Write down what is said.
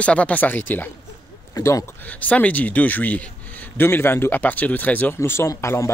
Ça ne va pas s'arrêter là. Donc, samedi 2 juillet 2022, à partir de 13h, nous sommes à l'ambassade.